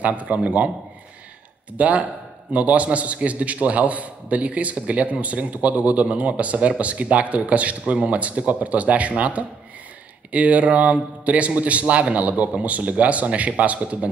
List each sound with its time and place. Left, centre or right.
0.0 s a man's voice: right
1.8 s a man's voice: right